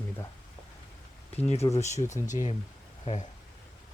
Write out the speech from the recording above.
비닐으로 씌우든지, 예.